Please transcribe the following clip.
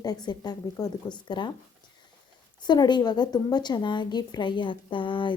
Set ಆಗಬೇಕು, ಅದಕ್ಕೋಸ್ಕರ. So ನೋಡಿ, ಇವಾಗ ತುಂಬ ಚೆನ್ನಾಗಿ ಫ್ರೈ ಆಗ್ತಾ.